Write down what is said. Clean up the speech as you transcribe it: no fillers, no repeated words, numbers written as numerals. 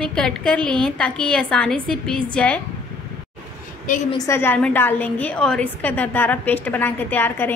Cut कर लिए हैं ताकि ये आसानी से पीस जाए। एक मिक्सर जार में डाल लेंगे और इसका दरदरा पेस्ट बना के तैयार करेंगे।